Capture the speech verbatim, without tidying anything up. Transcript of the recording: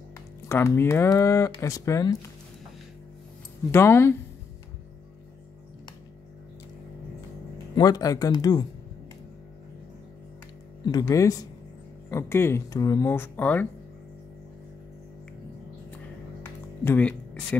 Come here, expand down. What I can do? Do base, okay, to remove all. Do it same.